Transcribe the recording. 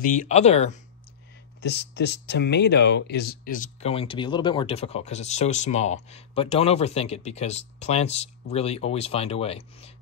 This tomato is going to be a little bit more difficult because it's so small, but don't overthink it because plants really always find a way.